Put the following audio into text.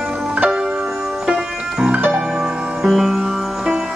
(no speech)